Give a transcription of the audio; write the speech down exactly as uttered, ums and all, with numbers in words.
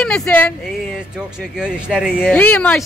İyi misin? İyiyiz çok şükür, işler iyi. İyi maşallah.